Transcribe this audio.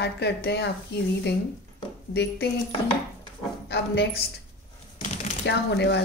Start करते हैं आपकी रीडिंग, देखते हैं कि अब नेक्स्ट क्या होने वाला।